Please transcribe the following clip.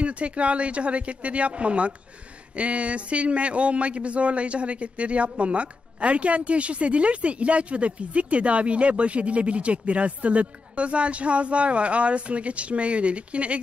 Tekrarlayıcı hareketleri yapmamak, silme, ovma gibi zorlayıcı hareketleri yapmamak. Erken teşhis edilirse ilaç ya da fizik tedaviyle baş edilebilecek bir hastalık. Özel cihazlar var ağrısını geçirmeye yönelik. Yine